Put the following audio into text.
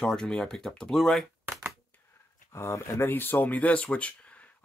Charging me, I picked up the Blu-ray. And then he sold me this, which